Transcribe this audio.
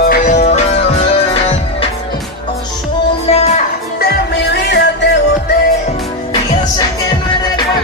Ozuna, de mi vida te boté. Yo sé que no eres.